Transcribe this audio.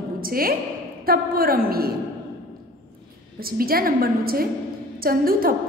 છે થપ્પો રમીએ. પછી બીજા નંબરનું છે ચંદુ થપ્પો.